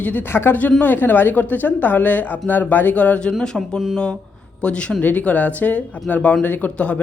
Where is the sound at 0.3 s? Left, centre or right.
Left; by 3.3 s centre.